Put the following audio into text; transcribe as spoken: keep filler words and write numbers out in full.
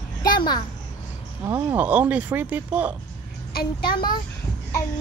Dama. Oh, only three people? And Dama and.